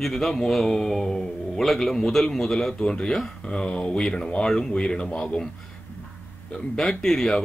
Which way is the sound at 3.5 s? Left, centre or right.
Left.